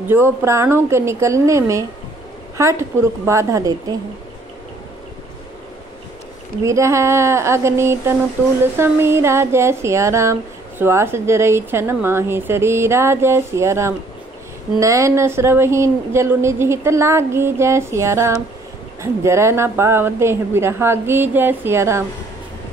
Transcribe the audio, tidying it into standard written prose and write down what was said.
जो प्राणों के निकलने में हठ पूर्वक बाधा देते हैं। विरह अग्नि तनु तुल समीरा जय सिया राम। श्वास जरई छन माही शरीरा जय सिया राम। नैन स्रवहीन जलु निज हित लागी जय सिया राम। जरै न पाव देह विरहागी जय सिया राम।